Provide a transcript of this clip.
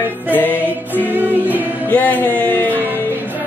Birthday to you. Yay!